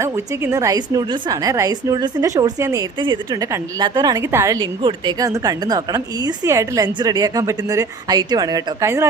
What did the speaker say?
ഉച്ചയ്ക്ക് ഇന്ന് rice noodles ആണ്. റൈസ് നൂഡിൽസിന്റെ ഷോർട്സ് ഞാൻ നേരത്തെ ചെയ്തിട്ടുണ്ട്. കണ്ടില്ലാത്തവരാണെങ്കിൽ താഴെ ലിങ്ക് കൊടുത്തേക്കാം, ഒന്ന് കണ്ടു നോക്കണം. ഈസി ആയിട്ട് ലഞ്ച് റെഡിയാക്കാൻ പറ്റുന്നൊരു ഐറ്റമാണ് കേട്ടോ. കഴിഞ്ഞ